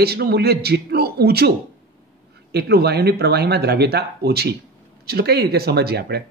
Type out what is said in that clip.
એચનું મૂલ્ય જેટલું ઊંચું એટલું વાયુની પ્રવાહીમાં દ્રાવ્યતા ઓછી. ચલો, કઈ રીતે સમજીએ આપણે?